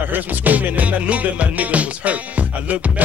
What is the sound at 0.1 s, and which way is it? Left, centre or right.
Music, right.